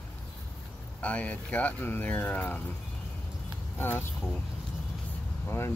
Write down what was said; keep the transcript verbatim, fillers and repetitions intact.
I had gotten their, um, oh, that's cool. Prime.